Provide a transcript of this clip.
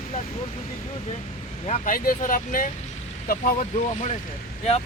છોડ સુધી ગયું છે, ત્યાં કાયદેસર આપને તફાવત જોવા મળે છે. એ.